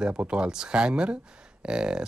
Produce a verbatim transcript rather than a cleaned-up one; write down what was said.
Από το Αλτσχάιμερ. Ε,